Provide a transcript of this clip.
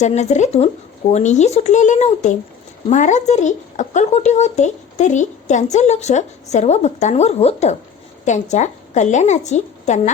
नजरेतून कोणीही सुटलेले नव्हते. महाराज जरी अक्कलकोटी होते तरी त्यांचं लक्ष सर्व भक्तांवर होतं. त्यांच्या कल्याणाची त्यांना.